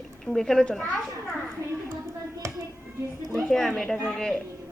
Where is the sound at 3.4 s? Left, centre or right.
Centre.